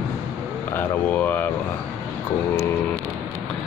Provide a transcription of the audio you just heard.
Para po kung.